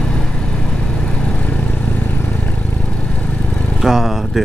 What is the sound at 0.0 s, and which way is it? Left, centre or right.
Vehicle, centre.